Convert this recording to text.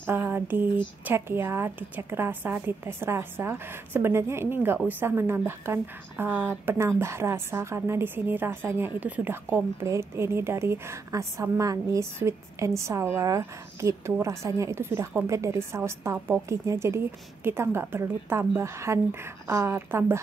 Dicek ya, dicek rasa, dites rasa. Sebenarnya ini nggak usah menambahkan penambah rasa karena di sini rasanya itu sudah komplit. Ini dari asam manis, sweet and sour gitu, rasanya itu sudah komplit dari saus tteokbokkinya. Jadi kita nggak perlu tambahan.